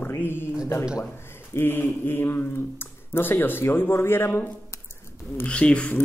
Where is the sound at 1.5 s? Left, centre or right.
Left.